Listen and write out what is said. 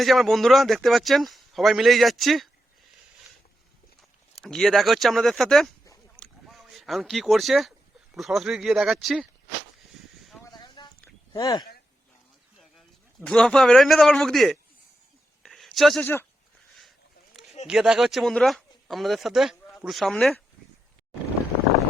আমার বন্ধুরা দেখতে পাচ্ছেন, সবাই মিলেই যাচ্ছি। গিয়ে দেখা হচ্ছে আপনাদের সাথে। এখন কি করছে পুরো সরাসরি গিয়ে দেখাচ্ছি। হ্যাঁ, ধোঁয়া ফোঁয়া বেরোয় না তো আমার মুখ দিয়ে। চ চ চ, গিয়ে দেখা হচ্ছে বন্ধুরা আপনাদের সাথে পুরো সামনে।